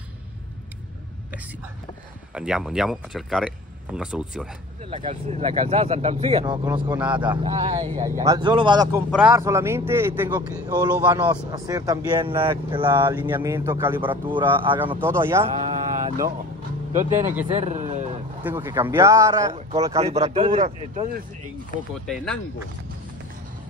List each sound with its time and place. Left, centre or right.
2.3 s speech: centre
4.9 s a man's voice: centre
7.2 s a man's voice: centre
17.5 s a sound: right
18.4 s a man's voice: centre
22.0 s speech: centre